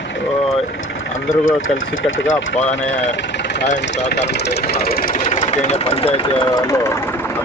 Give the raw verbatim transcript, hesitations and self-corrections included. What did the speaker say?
ఆ, అందరూ కూడా కలిసికట్టుగా బాగానే సహాయం సహకారం చేస్తున్నారు. ముఖ్యంగా పంచాయతీ వాళ్ళు.